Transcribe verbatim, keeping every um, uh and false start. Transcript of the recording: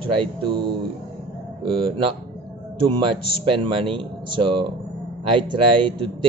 Try to uh, not too much spend money. So I try to take.